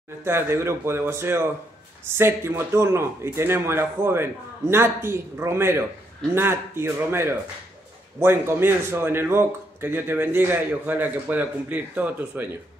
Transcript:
Buenas tardes, grupo de boxeo, séptimo turno, y tenemos a la joven Nati Romero. Nati Romero, buen comienzo en el box, que Dios te bendiga y ojalá que pueda cumplir todos tus sueños.